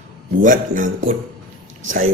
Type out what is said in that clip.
Buat ngangkut sayur.